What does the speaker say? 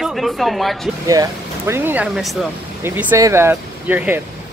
Them so much. Yeah. What do you mean I missed them? If you say that, you're hit.